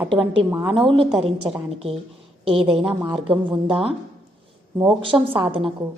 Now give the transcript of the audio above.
అటువంటి మానవులు తరించడానికి ఏదైనా మార్గం ఉందా? మోక్షం సాధనకు.